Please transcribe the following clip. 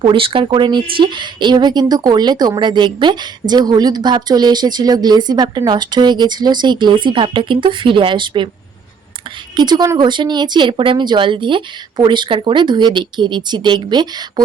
পরিষ্কার করে নিচ্ছি। এইভাবে কিন্তু করলে তোমরা দেখবে যে হলুদ ভাব চলে এসেছিলো, গ্লেসি ভাবটা নষ্ট হয়ে গেছিলো, সেই গ্লেসি ভাবটা কিন্তু ফিরে আসবে। কিছুক্ষণ ঘষে নিয়েছি, এরপরে আমি জল দিয়ে পরিষ্কার করে ধুয়ে দেখিয়ে দিচ্ছি। দেখবে।